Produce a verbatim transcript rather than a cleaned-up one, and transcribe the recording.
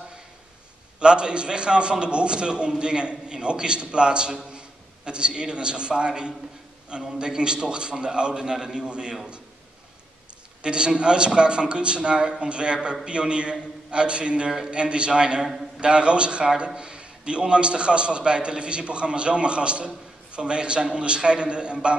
Laten we eens weggaan van de behoefte om dingen in hokjes te plaatsen. Het is eerder een safari, een ontdekkingstocht van de oude naar de nieuwe wereld. Dit is een uitspraak van kunstenaar, ontwerper, pionier, uitvinder en designer Daan Roosegaarde, die onlangs te gast was bij het televisieprogramma Zomergasten vanwege zijn onderscheidende en